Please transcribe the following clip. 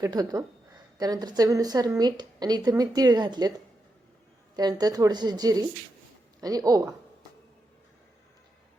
होतो. त्यानंतर चवीनुसार मीठ आणि इथं मी तीळ घातलेत. त्यानंतर थोडेसे जिरी आणि ओवा.